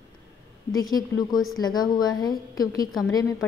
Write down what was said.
देखिए ग्लूकोज लगा हुआ है क्योंकि कमरे में।